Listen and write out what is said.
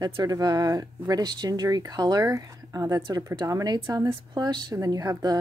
That's sort of a reddish gingery color that sort of predominates on this plush. And then you have the